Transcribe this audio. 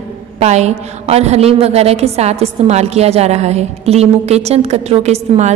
पाए और हलीम वगैरह के साथ इस्तेमाल किया जा रहा है। लीमू के चंद कतरों के इस्तेमाल।